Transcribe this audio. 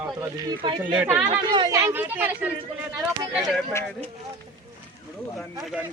చాలా మంది క్యాంటీన్కే కనెక్షన్ ఇచ్చుకుంటున్నారు. ఇప్పుడు దాన్ని.